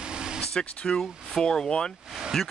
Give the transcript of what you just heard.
6241. You